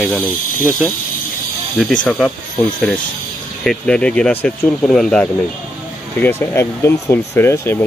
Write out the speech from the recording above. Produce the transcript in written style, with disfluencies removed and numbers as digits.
জায়গা নেই, ঠিক আছে। দুটি সকাপ ফুল ফ্রেশ, হেডলাইটে গ্লাসের চুল পরিমাণ দাগ নেই, ঠিক আছে, একদম ফুল ফ্রেশ এবং।